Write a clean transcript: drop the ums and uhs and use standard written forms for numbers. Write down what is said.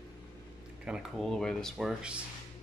Kind of cool the way this works.